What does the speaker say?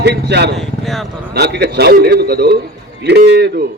సాధించాను. నాకిక చావు లేదు కదూ? లేదు.